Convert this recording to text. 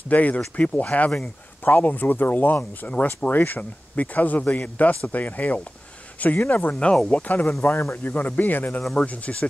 Day, there's people having problems with their lungs and respiration because of the dust that they inhaled. So you never know what kind of environment you're going to be in in an emergency situation.